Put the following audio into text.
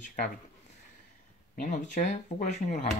Ciekawi. Mianowicie w ogóle się nie uruchamia.